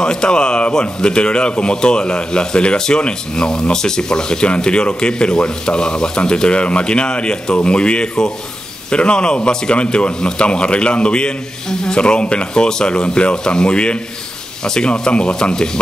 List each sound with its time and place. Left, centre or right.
0.0 s speech: centre